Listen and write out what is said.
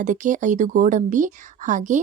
ಅದಕ್ಕೆ 5 ಗೋಡಂಬಿ ಹಾಗೆ.